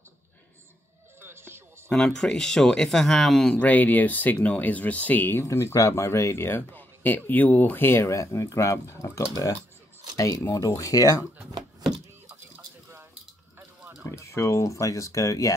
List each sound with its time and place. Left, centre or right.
1.2 s music: right
1.9 s speech: centre
3.5 s speech: left
5.4 s speech: left
14.0 s speech: left